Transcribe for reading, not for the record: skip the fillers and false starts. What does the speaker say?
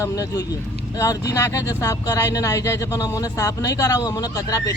અમને જોઈએ. અરજી નાખે છે, સાફ કરાવીને નાહી જાય છે, પણ અમને સાફ નહીં કરાવવું, અમને કચરા પેટી.